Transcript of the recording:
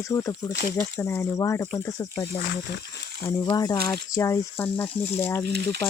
होतं पुढचं जास्त नाही आणि वाढ पण तसंच पडलेलं होतं. आणि वाढ आज 40-50 निघले अजून दुपार.